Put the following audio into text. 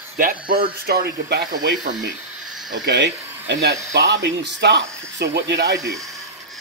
That bird started to back away from me, okay? And that bobbing stopped. So what did I do?